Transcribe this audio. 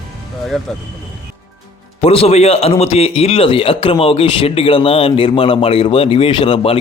ಹೇಳ್ತಾ ಇದ್ದೀನಿ. ಪುರಸಭೆಯ ಅನುಮತಿ ಇಲ್ಲದೆ ಅಕ್ರಮವಾಗಿ ಶೆಡ್ಗಳನ್ನು ನಿರ್ಮಾಣ ಮಾಡಿರುವ ನಿವೇಶನ.